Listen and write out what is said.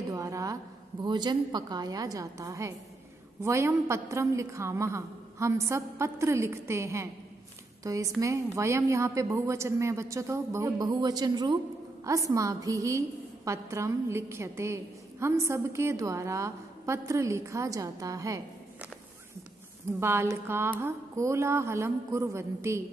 द्वारा भोजन पकाया जाता है। वयं पत्रं लिखामः, हम सब पत्र लिखते हैं। तो इसमें वयम यहाँ पे बहुवचन में है बच्चों, तो बहुवचन रूप अस्माभिः पत्रं लिख्यते, हम सबके द्वारा पत्र लिखा जाता है। बालकाः कोलाहलं कुर्वन्ति।